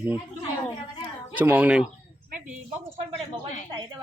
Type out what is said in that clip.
ชั่วโมงหนึ่ง แม่บีบอกคนบ่ได้บอกว่าอยู่ไสแต่